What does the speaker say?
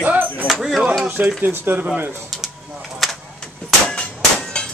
Safety instead of a miss.